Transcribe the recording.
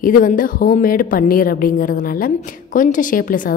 இது வந்து ஹோம்மேடு பன்னீர் அப்படிங்கிறதுனால கொஞ்சம் ஷேப்லெஸ்ஸாக.